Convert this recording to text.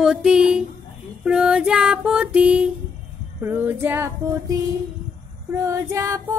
প্রজাপতি প্রজাপতি প্রজাপতি।